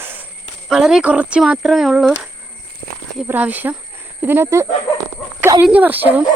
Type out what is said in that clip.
വളരെ കുറച്ച് മാത്രമേ ഉള്ളൂ ഈ പ്രാവശ്യം. ഇതിനകത്ത് കഴിഞ്ഞ വർഷവും.